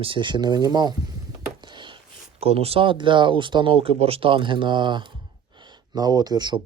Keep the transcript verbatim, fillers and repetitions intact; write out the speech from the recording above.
Я ще не винімав. Конуса для установки борштанги на, на отвір, щоб.